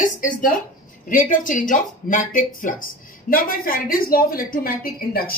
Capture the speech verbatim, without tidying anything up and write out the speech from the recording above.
This is the rate of change of magnetic flux. Now by Faraday's law of electromagnetic induction,